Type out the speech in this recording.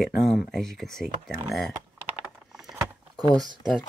Vietnam, as you can see down there. Of course, that's